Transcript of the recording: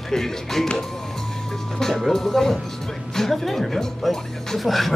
Here you go. Here you go. Look at bro. Look at what? There's nothing in here, bro. Like, the fuck, bro?